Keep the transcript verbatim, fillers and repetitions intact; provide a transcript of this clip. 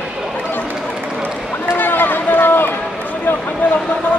반대로 나가, 반대로. 반대로.